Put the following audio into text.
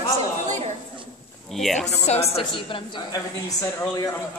Later. Yeah. It's so sticky, but I'm doing it. Everything you said earlier.